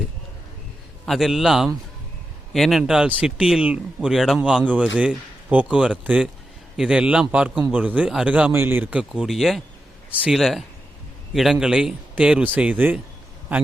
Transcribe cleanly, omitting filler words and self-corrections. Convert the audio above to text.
அதெல்லாம் ஏனென்றால் சிட்டியில் ஒரு இடம் வாங்குவது, போக்குவரத்து, இதெல்லாம் பார்க்கும் பொழுது அருகாமையில் இருக்கக்கூடிய சில இடங்களை தேர்வு செய்து.